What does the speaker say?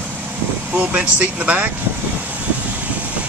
Full bench seat in the back.